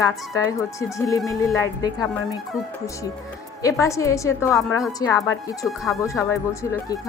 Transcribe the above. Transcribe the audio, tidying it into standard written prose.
গাছটায় হচ্ছে ঝিলিমিলি লাইট দেখে আমার মেয়ে খুব খুশি। এপাশে এসে তো আমরা হচ্ছে আবার কিছু খাবো, সবাই বলছিল কি।